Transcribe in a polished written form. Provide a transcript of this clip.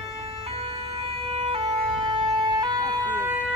(no speech)